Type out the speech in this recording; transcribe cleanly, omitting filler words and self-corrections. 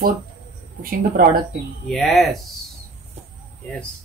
For pushing the product in. Yes. Yes.